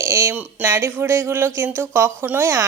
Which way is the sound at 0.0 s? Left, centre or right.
Right.